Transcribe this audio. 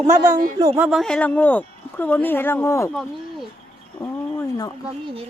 มาเบิ่งลูกมาเบิ่งเห็ดละโงก คือบ่มีเห็ดละโงก บ่มี โอ้ยเนาะ บ่มีเห็ด